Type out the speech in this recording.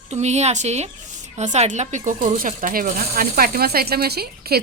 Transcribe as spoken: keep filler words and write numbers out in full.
तुम्ही हे असे साडीला पिको करू शकता. हे बघा, आणि पाठीमा साईडला मी अशी खेच.